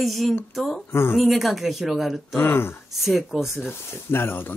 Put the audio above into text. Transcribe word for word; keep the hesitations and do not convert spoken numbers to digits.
人と人間関係が広がると成功するっていう。なるほど。